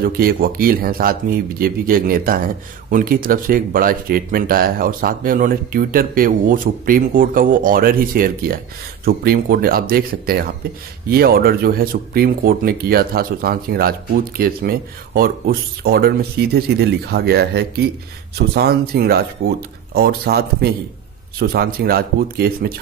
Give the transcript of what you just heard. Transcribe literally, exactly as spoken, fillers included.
जो कि एक वकील हैं, साथ में ही बीजेपी के एक नेता हैं, उनकी तरफ से एक बड़ा स्टेटमेंट आया है और साथ में उन्होंने ट्विटर पे वो सुप्रीम कोर्ट का वो ऑर्डर ही शेयर किया है। सुप्रीम कोर्ट ने, आप देख सकते हैं यहाँ पे, ये ऑर्डर जो है सुप्रीम कोर्ट ने किया था सुशांत सिंह राजपूत केस में, और उस ऑर्डर में सीधे सीधे लिखा गया है कि सुशांत सिंह राजपूत और साथ में ही सुशांत सिंह राजपूत केस में।